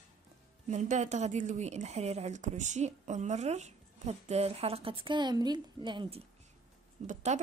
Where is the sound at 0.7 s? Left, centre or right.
Right.